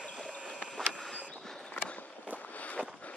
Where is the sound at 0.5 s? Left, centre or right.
Left.